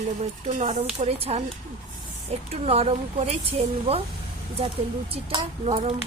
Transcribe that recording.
নেব। একটু নরম করে ছেনবো যাতে লুচিটা নরম।